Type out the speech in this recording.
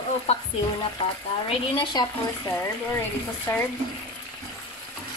O paksiw na pata. Ready na siya for serve or ready to serve.